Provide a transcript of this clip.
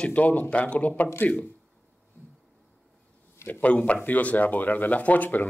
Y todos no estaban con los partidos. Después un partido se va a apoderar de la FOCH, pero